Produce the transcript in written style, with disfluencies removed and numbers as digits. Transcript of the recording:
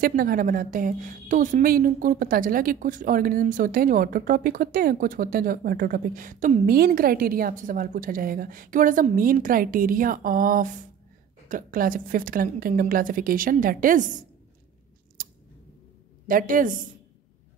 अपना खाना बनाते हैं। तो उसमें इनको पता चला कि कुछ ऑर्गेनिजम्स होते हैं जो ऑटोट्रॉपिक होते हैं, कुछ होते हैं जो हेटरोट्रॉपिक। तो मेन क्राइटेरिया आपसे सवाल पूछा जाएगा कि what is the main criteria of fifth kingdom classification, that is।